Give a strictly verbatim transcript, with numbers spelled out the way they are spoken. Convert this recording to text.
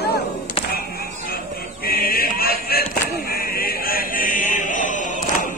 हम सबके बस तुम ही अली हो।